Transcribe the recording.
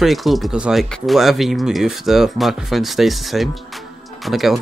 Pretty cool because like whatever you move, the microphone stays the same. And I get on.